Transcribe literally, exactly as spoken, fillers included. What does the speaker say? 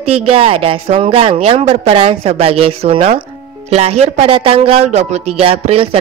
Tiga, ada Song Kang yang berperan sebagai Suno, lahir pada tanggal dua puluh tiga April.